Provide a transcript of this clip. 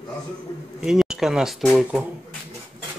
И немножко на стойку.